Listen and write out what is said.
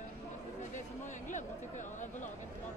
Det som många glömmer tycker jag överlag, inte bara.